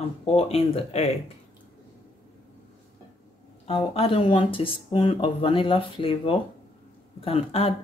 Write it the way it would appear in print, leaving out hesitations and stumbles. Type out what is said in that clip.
And pour in the egg. I'll add in 1 teaspoon of vanilla flavor. You can add